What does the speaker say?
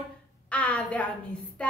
A de amistad.